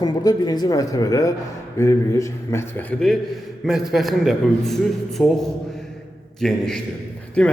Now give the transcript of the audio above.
Burada birinci mərtəbədə belə bir mətbəxidir. Mətbəxin də ölçüsü çox genişdir. Deməli,